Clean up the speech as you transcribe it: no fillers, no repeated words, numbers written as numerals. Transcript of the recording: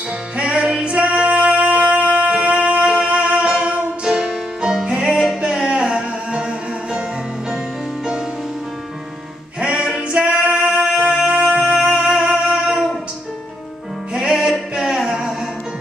Hands out, head bow. Hands out, head bow.